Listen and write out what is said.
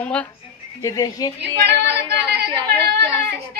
ये देखिए। प्यार से।